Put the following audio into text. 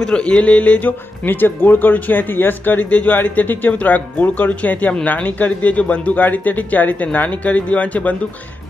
મિત્રો, એ લઈ લેજો. નીચે ગોળ કરું છું, અહીંથી યસ કરી દેજો આ રીતે, ઠીક છે મિત્રો. આ ગોળ કરું છું, અહીંથી આમ નાની કરી દેજો બંદૂક આ રીતે, ઠીક છે. આ રીતે નાની કરી દેવાની છે બંદૂક.